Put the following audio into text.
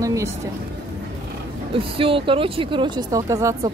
На месте. Все короче и короче стал казаться.